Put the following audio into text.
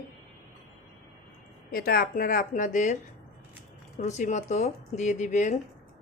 এটা আপনারা আপনাদের রুচি মতো দিয়ে দিবেন।